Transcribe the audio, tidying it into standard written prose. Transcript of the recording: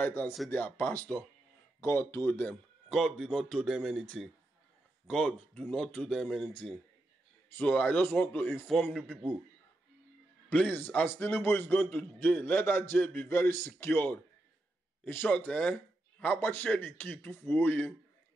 And say their pastor, God told them. God did not tell them anything. God do not tell them anything. So I just want to inform you people. Please, as Tinubu is going to jail, let that jail be very secure. In short, ha gbachie the key tụfuo ya.